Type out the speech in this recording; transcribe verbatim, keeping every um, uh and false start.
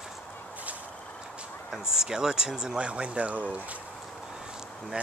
And skeletons in my window.